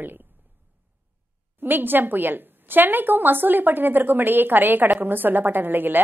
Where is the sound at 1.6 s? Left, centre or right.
Right.